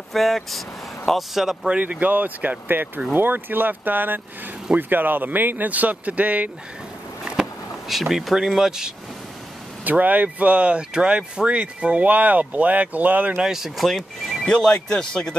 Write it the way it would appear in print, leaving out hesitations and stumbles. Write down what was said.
Carfax, all set up, ready to go. It's got factory warranty left on it. We've got all the maintenance up to date. Should be pretty much drive free for a while. Black leather, nice and clean. You'll like this. Look at